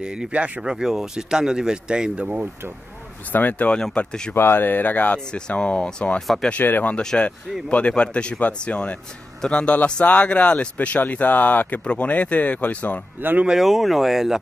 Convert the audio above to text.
Gli piace proprio, si stanno divertendo molto. Giustamente vogliono partecipare i ragazzi, siamo, insomma, fa piacere quando c'è un po' di partecipazione. Tornando alla sagra, le specialità che proponete quali sono? La numero uno è la